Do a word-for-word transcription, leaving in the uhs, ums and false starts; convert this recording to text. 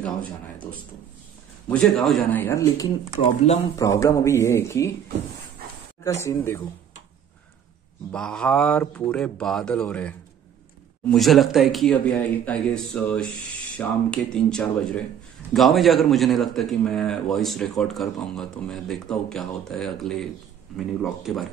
गांव जाना है दोस्तों, मुझे गांव जाना है यार, लेकिन प्रॉब्लम प्रॉब्लम अभी ये है कि का सीन देखो, बाहर पूरे बादल हो रहे हैं। मुझे लगता है कि अभी I guess शाम के तीन चार बज रहे हैं। गांव में जाकर मुझे नहीं लगता कि मैं वॉइस रिकॉर्ड कर पाऊंगा, तो मैं देखता हूँ क्या होता है अगले मिनी व्लॉग के बारे में।